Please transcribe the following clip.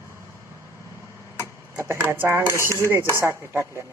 आता ह्याला चांगलं शिजू द्यायचं साखर टाकल्यानंतर.